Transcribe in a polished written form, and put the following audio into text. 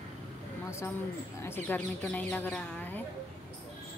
मौसम ऐसे गर्मी तो नहीं लग रहा है।